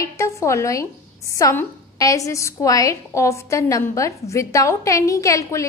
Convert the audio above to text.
Write the following sum as square of the number without any calculation.